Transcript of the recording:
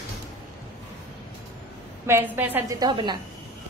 ব্যাস ব্যাস, আর যেতে হবে না।